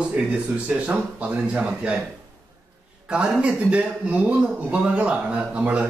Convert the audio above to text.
എഴുതിയ സുവിശേഷം 15-ാം അധ്യായം. കാരുണ്യത്തിന്റെ 3 ഉപമകളാണ് നമ്മൾ